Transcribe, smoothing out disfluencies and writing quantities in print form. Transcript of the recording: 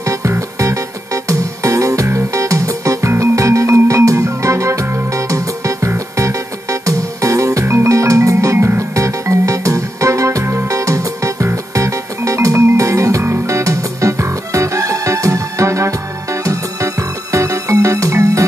(no speech)